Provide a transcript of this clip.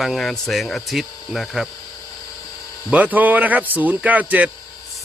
ลังงานแสงอาทิตย์นะครับ เบอร์โทรนะครับ 097